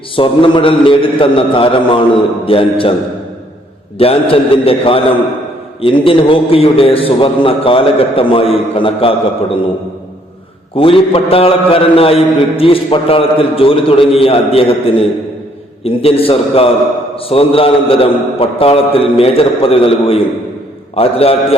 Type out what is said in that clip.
സ്വർണ്ണ മെഡൽ നേടിത്തന്ന താരമാണ് ധ്യാൻചന്ദ്. ധ്യാൻചന്ദിന്റെ കാലം ഇന്ത്യൻ ഹോക്കിയുടെ സുവർണ കാലഘട്ടമായി കണക്കാക്കപ്പെടുന്നു. കൂലിപ്പട്ടാളക്കാരനായി ബ്രിട്ടീഷ് പട്ടാളത്തിൽ ജോലി തുടങ്ങിയ അദ്ദേഹത്തിന് ഇന്ത്യൻ സർക്കാർ സ്വതന്ത്രാനന്തരം പട്ടാളത്തിൽ മേജർ പദവി നൽകുകയും 1900.